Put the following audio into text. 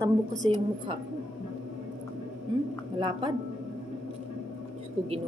Tambok kasi yung mukha ko. Malapad. Diyos ko, Ginoo.